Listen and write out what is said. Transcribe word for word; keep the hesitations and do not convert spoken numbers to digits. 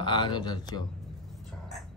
Anu Darjo.